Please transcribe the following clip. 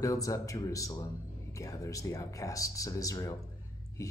Builds up Jerusalem. He gathers the outcasts of Israel. He